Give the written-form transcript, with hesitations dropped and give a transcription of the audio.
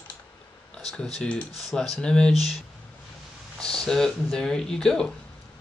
Let's go to flatten image. So there you go.